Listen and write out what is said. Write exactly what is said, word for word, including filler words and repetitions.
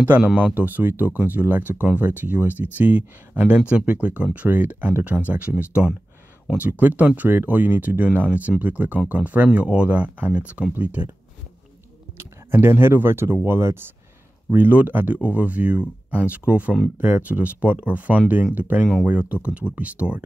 Enter an amount of S U I tokens you'd like to convert to U S D T, and then simply click on trade and the transaction is done. Once you clicked on trade, all you need to do now is simply click on confirm your order and it's completed. And then head over to the wallets, reload at the overview and scroll from there to the spot or funding, depending on where your tokens would be stored.